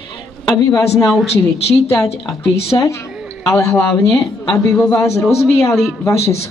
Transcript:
Aby vás naučili čítať a písať, ale hlavne, aby vo vás rozvíjali vaše